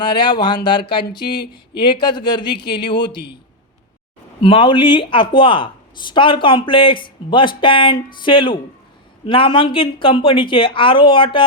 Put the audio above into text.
वाहनधारकांची एकच गर्दी केली होती. माऊली aqua, star complex, bus stand, Selu. नामांकित कंपनीचे RO water.